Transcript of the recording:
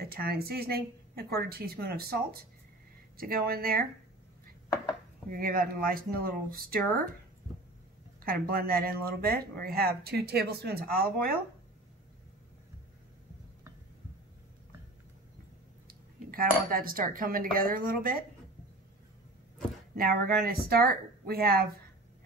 Italian seasoning, a quarter teaspoon of salt to go in there. You're gonna give that a nice little stir. Kind of blend that in a little bit. We have 2 tablespoons of olive oil. You kind of want that to start coming together a little bit. Now we're going to start, we have